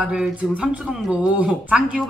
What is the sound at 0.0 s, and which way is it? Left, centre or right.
Speech, centre.